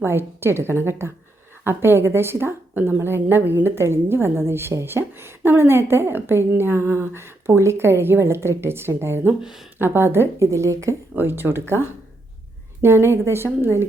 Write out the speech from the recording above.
വഴറ്റിയെടുക്കണം കേട്ടോ. അപ്പോൾ ഏകദേശം ഇതാ നമ്മൾ എണ്ണ വീണ് തെളിഞ്ഞ് വന്നതിന് ശേഷം നമ്മൾ നേരത്തെ പിന്നെ പുളി കഴുകി വെള്ളത്തിലിട്ട് വെച്ചിട്ടുണ്ടായിരുന്നു. അപ്പോൾ അത് ഇതിലേക്ക് ഒഴിച്ചു കൊടുക്കുക. ഞാൻ ഏകദേശം.